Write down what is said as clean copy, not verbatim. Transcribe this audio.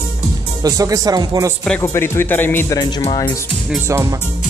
Lo so che sarà un po' uno spreco per i tweeter ai midrange, ma insomma.